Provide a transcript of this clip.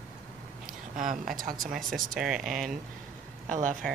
I talked to my sister and I love her.